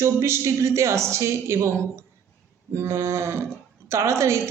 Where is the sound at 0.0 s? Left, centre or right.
Right.